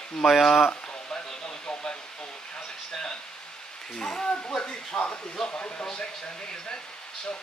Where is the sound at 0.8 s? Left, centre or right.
Left.